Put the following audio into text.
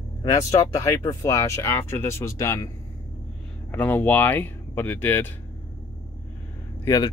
And that stopped the hyperflash after this was done. I don't know why, but it did. The other